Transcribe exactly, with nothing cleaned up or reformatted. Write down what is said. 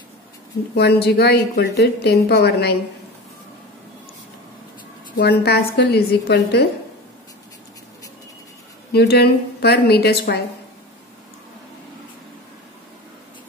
One giga equal to ten power nine. One pascal is equal to Newton per meter square.